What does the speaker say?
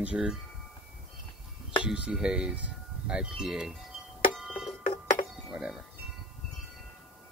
Ginger Juicy Haze IPA, whatever.